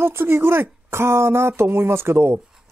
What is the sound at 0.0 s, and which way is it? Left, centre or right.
Speech, right.